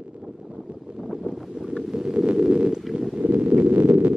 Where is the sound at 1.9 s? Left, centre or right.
Centre.